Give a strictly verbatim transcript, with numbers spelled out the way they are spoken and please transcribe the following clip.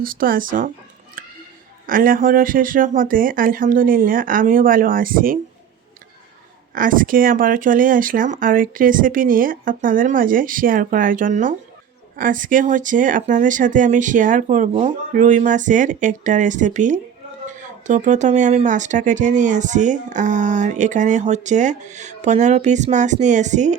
সুস্থ আছো। আল্লাহর অশেষ রহমতে আলহামদুলিল্লাহ আমিও ভালো আছি। আজকে আবারও চলে আসলাম আরও একটি রেসিপি নিয়ে আপনাদের মাঝে শেয়ার করার জন্য। আজকে হচ্ছে আপনাদের সাথে আমি শেয়ার করব রুই মাছের একটা রেসিপি। তো প্রথমে আমি মাছটা কেটে নিয়েছি, আর এখানে হচ্ছে পনেরো পিস মাছ নিয়েছি।